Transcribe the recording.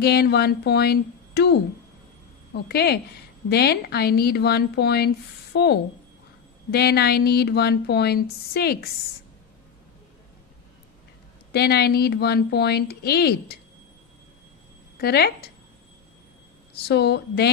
Again 1.2. Okay, then I need 1.4, then I need 1.6, then I need 1.8, correct? So then